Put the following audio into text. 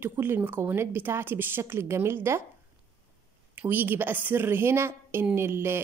كل المكونات بتاعتي بالشكل الجميل ده. ويجي بقى السر هنا ان.